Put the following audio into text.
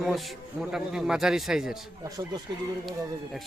মোটামুটি মাঝারি সাইজের। 110 কেজি করে কথা।